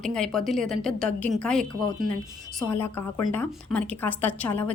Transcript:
అయిపోద్ది, లేదంటే దగ్గు ఇంకా ఎక్కువ అవుతుందండి. సో అలా కాకుండా మనకి కాస్త చలవ.